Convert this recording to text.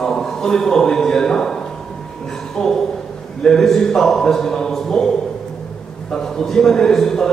نحطوا les problèmes ديالنا، نحطوا les résultats باش بغينا نوصلوا، نحطوا ديما les résultats.